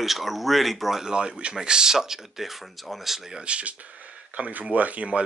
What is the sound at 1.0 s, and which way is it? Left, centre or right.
Speech, right.